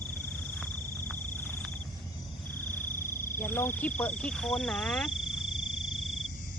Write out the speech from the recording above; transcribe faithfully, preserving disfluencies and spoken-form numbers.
อย่าลงขี้เปอะขี้โคลนนะ